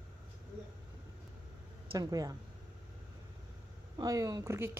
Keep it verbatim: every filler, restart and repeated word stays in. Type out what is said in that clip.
짱구야. 아유, 그렇게.